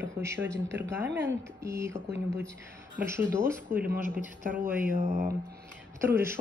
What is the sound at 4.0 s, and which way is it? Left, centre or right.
Speech, left.